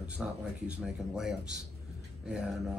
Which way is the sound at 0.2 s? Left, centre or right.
Centre.